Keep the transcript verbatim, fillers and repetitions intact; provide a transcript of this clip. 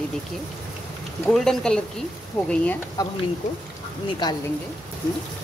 ये देखिए golden colour की हो गई हैं। अब हम इनको निकाल लेंगे।